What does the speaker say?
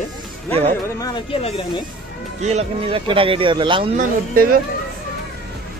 के भयो? के लगिरहने? के लग्ने र केटाकेटीहरूले लाउन्न उठेको।